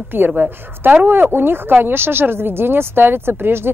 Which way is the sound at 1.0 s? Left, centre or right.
Right.